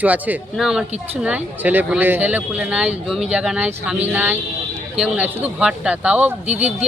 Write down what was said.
কিছু আছে? না, আমার কিচ্ছু নাই। ছেলে পুলে? ছেলে পুলে নাই, জমি জায়গা নাই, স্বামী নাই, কেউ নাই, শুধু ঘরটা, তাও দিদির দিয়ে।